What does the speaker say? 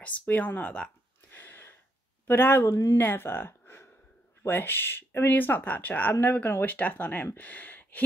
We all know that. But I will never wish, I mean, he's not Thatcher. I'm never going to wish death on him.